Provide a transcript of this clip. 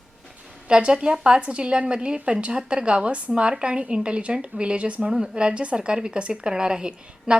राज्यातल्या पाच जिल्ह्यांमधली 75 गावं स्मार्ट आणि इंटेलिजंट विलेजेस म्हणून राज्य सरकार विकसित करणार आहे.